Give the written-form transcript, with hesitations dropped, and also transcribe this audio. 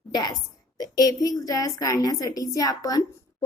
dash. तर F x dash काढण्यासाठी जे आपण